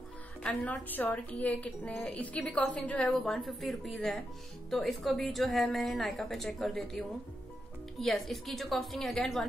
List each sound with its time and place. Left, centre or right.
0.4 s a woman's voice: left
3.1 s a woman's voice: centre